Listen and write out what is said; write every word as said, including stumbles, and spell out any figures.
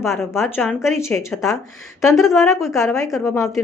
વારંવાર જાણ કરી છે, છતાં તંત્ર દ્વારા કોઈ કાર્યવાહી કરવામાં આવતી.